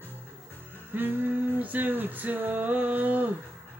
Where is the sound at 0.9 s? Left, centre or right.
Right.